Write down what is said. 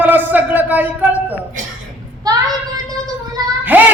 मला सगळं काही कळतं. काय कळतं तुम्हाला? हे.